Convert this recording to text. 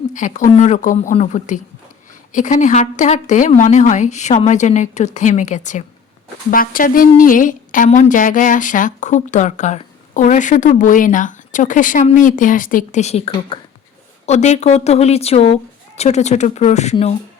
এক অন্যরকম অনুভূতি। এখানে হাঁটতে হাঁটতে মনে হয় সময় যেন একটু থেমে গেছে। বাচ্চাদের নিয়ে এমন জায়গায় আসা খুব দরকার। ওরা শুধু বইয়ে না, চোখের সামনে ইতিহাস দেখতে শিখুক। ওদের কৌতূহলী চোখ, ছোট ছোট প্রশ্ন।